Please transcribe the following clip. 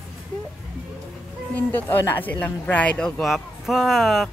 Nindot oh na silang bride o gwapa.